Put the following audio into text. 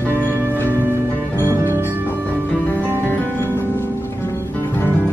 (no speech)